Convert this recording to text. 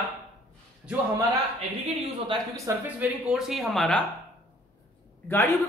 जो हमारा aggregate use होता है, क्योंकि surface wearing course ही हमारा गाड़ियों के।